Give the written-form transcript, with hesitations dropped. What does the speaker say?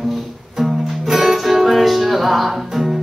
เหมือนจะไม่ฉลาด